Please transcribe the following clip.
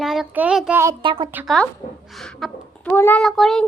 আপোনালোকে এতিয়া এটা কথা কওঁ, আপোনালোকৰ।